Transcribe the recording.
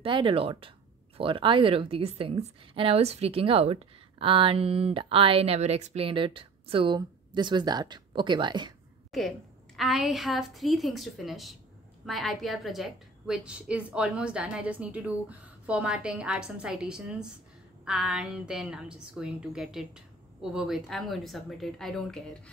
Prepared a lot for either of these things, and I was freaking out, and I never explained it. So this was that. Okay, bye. Okay, I have three things to finish. My IPR project, which is almost done. I just need to do formatting, add some citations, and then I'm just going to get it over with. I'm going to submit it. I don't care.